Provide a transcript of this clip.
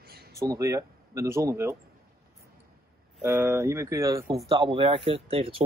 Zonnig weer met een zonnebril. Hiermee kun je comfortabel werken tegen het